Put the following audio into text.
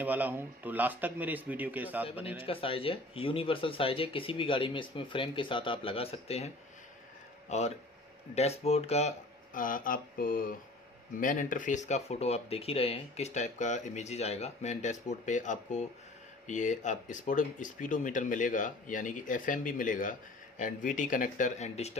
वाला हूं, तो लास्ट तक मेरे इस वीडियो के साथ बने रहें। का साइज है, यूनिवर्सल साइज है, किसी भी गाड़ी में इसमें फ्रेम के साथ आप लगा सकते हैं। और डैशबोर्ड का आप मेन इंटरफेस का फ़ोटो आप देख ही रहे हैं किस टाइप का इमेजेज आएगा। मेन डैशबोर्ड पे आपको ये आप स्पीडोमीटर मिलेगा, यानी कि FM भी मिलेगा, and VT connector and digital.